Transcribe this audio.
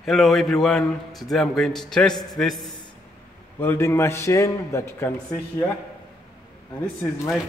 Hello everyone, today I'm going to test this welding machine that you can see here. And this is my